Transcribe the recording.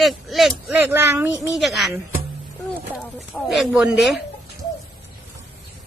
เลขล่างมีจากอัน มีสอง เลขบนเด้